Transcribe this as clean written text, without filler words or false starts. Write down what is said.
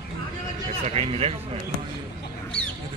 ऐसा कहीं मिलेगा इसमें?